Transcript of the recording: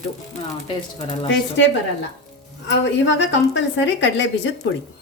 Taste ಬರಲ್ಲ. ಟೇಸ್ಟೇ ಬರಲ್ಲ. ಇವಾಗ ಕಂಪಲ್ಸರಿ ಕಡಲೆ ಬೀಜದ ಪುಡಿ.